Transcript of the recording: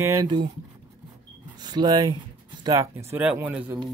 Candle, sleigh, stocking. So that one is a